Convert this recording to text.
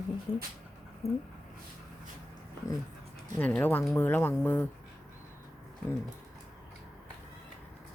นั่นระวังมือระวังมือ